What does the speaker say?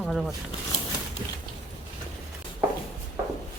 가져갔다.